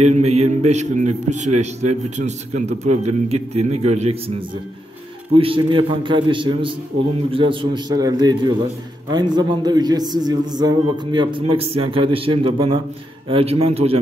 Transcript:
20-25 günlük bir süreçte bütün sıkıntı, problemin gittiğini göreceksinizdir. Bu işlemi yapan kardeşlerimiz olumlu güzel sonuçlar elde ediyorlar. Aynı zamanda ücretsiz yıldızname bakımı yaptırmak isteyen kardeşlerim de bana Ercüment Hocam.